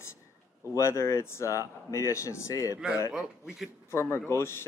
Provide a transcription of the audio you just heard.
Whether it's maybe I shouldn't say it, but well, we could former Ghost.